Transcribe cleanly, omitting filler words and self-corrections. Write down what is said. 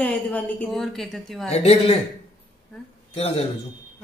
दिवाली की। और के तो त्योहार। देख ले। हाँ? 13,000 भेजूं।